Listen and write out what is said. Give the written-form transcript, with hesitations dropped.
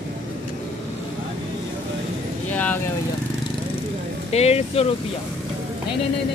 ये आ गया भैया 150 रुपया। नहीं नहीं नहीं।